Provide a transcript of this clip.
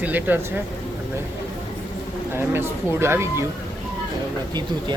Litre છે અને MS food આવી ગયું. એમને કીધું ત્યાં.